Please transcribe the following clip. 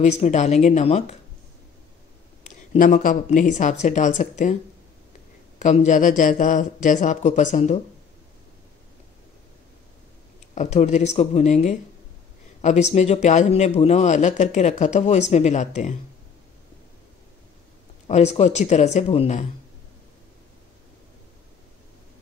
अब इसमें डालेंगे नमक। नमक आप अपने हिसाब से डाल सकते हैं, कम ज़्यादा जैसा आपको पसंद हो। अब थोड़ी देर इसको भूनेंगे। अब इसमें जो प्याज हमने भुना हुआ अलग करके रखा था वो इसमें मिलाते हैं और इसको अच्छी तरह से भूनना है।